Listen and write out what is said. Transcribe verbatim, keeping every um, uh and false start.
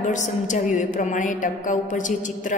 આગળ સમજાવ્યું એ પ્રમાણે ટપકા ઉપર જે ચિત્ર.